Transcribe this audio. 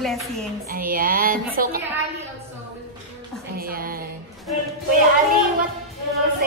Blessings. Ayan. So, Kuya Ali also will say Ayan. Kuya Ali, what will you say?